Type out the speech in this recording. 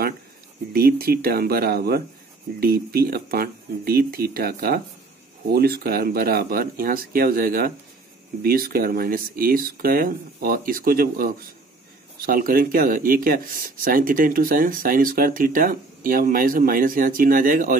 D theta बराबर dp upon d theta का whole square बराबर यहाँ से क्या हो जाएगा b square minus a square, और इसको जब सॉल्व करेंगे क्या होगा, ये क्या sine theta into sine sine square theta, यहाँ माइनस माइनस यहाँ चिन्ह आ जाएगा और।